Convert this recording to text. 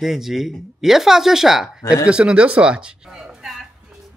Entendi. E é fácil de achar. É porque você não deu sorte.